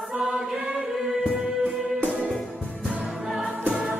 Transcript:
げる。